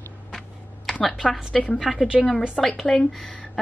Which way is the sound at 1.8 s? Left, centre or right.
Centre.